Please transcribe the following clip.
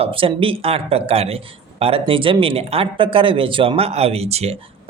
Option B, આઠ પ્રકારે. ભારતની જમીનને આઠ પ્રકારે વહેંચવામાં આવી છે.